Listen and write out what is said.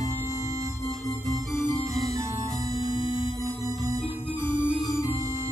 (no speech)